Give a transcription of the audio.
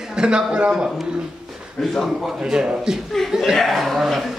Not.